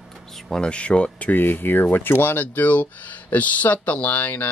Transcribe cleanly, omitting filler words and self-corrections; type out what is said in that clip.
Just want to show it to you here. What you want to do is set the line